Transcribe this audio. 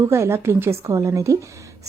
ఎలా క్లీన్ చేసుకోవాలనేది.